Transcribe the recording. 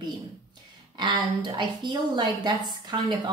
And I feel like that's kind of